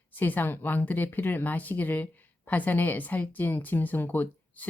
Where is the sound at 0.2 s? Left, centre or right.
Left.